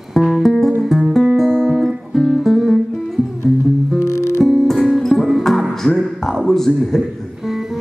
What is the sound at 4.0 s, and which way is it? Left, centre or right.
Music, left.